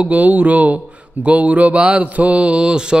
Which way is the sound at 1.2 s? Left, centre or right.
Right.